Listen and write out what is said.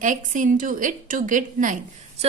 x into it to get 9. So